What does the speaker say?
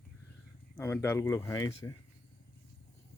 আমের ডালগুলো ভাঙিছে।